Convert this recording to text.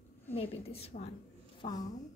Maybe this one, farm.